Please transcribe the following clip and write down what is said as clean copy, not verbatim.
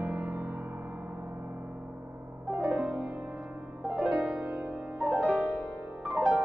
(no speech)